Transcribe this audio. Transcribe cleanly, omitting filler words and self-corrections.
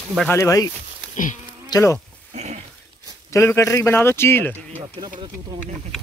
बैठा ले भाई। चलो चलो भी कटरी बना दो चील।